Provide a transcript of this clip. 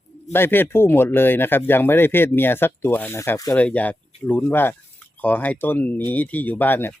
ได้เพศผู้หมดเลยนะครับ ยังไม่ได้เพศเมียสักตัวนะครับ ก็เลยอยากลุ้นว่าขอให้ต้นนี้ที่อยู่บ้านเนี่ย